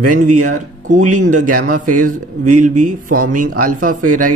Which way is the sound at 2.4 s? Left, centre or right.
Right.